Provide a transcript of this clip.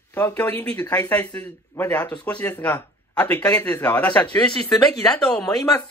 東京オリンピック開催するまであと少しですが、あと1ヶ月ですが、私は中止すべきだと思います。